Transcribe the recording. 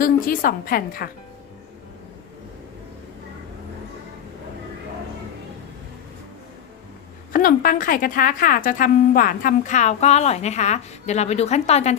ครึ่งที่ 2 แผ่นค่ะ ขนมปังไข่กระทะค่ะ จะทำหวานทำคาวก็อร่อยนะคะ เดี๋ยวเราไปดูขั้นตอนการ